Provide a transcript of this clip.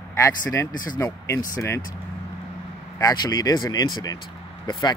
Accident. This is no incident. Actually, it is an incident. The fact